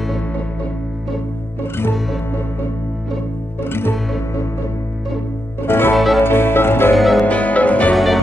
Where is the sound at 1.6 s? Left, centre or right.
Left.